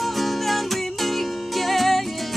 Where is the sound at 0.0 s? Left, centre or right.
Centre.